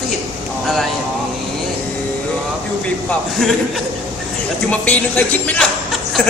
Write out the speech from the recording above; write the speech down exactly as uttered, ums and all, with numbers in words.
ติดอะไรอย่างนี้ อยู่มีความ อยู่มาปีนึงเคยคิดไหมล่ะ?